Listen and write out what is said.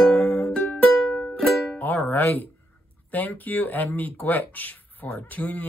All right. Thank you and miigwech for tuning